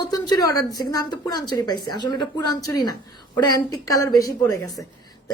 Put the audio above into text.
নতুন চুড়ি অর্ডার দিচ্ছি, কিন্তু আমি তো পুরান চুড়ি পাইছি। আসলে এটা পুরান চুড়ি না, ওটা অ্যান্টিক কালার বেশি পড়ে গেছে। তো।